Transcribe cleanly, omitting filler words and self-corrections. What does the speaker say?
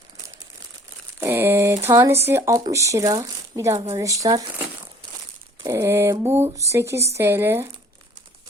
Tanesi 60 lira. Bir de arkadaşlar. Bu 8 TL.